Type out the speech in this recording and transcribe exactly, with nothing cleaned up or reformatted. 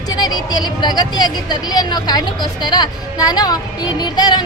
ಹೆಚ್ಚಿನ ರೀತಿಯಲ್ಲಿ ಪ್ರಗತಿಯಾಗಿ ತರಲಿ ಅನ್ನೋ ಕಾರಣಕ್ಕೋಸ್ಕರ ನಾನು ಈ ನಿರ್ಧಾರ.